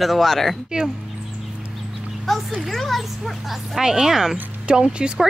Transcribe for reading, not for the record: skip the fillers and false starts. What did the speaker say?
Of the water. You. Oh, so you're allowed to squirt us. I am. Don't you squirt.